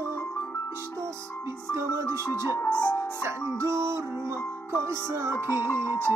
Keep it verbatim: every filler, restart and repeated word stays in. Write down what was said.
Eş dost biz gama düşeceğiz. Sen durma koysak hiç.